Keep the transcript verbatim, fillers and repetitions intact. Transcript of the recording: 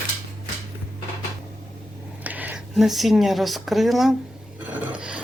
Насіння розкрила.